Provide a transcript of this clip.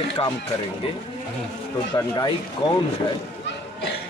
काम करेंगे तो दंगाई कौन है?